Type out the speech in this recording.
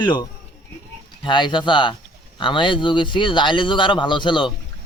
হ্যাঁ চাচা, আমার যুগ জাইলে যুগ আরো ভালো ছিল।